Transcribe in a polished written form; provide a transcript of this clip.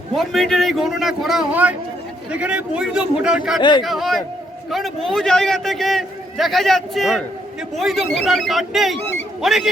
গভর্নমেন্টের এই গণনা করা হয়, সেখানে বৈধ ভোটার কার্ড দেখা হয়, কারণ বহু জায়গা থেকে দেখা যাচ্ছে যে বৈধ ভোটার কার্ড নেই অনেকে।